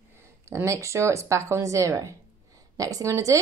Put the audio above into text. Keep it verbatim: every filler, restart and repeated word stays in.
Then make sure it's back on zero. Next thing I'm gonna do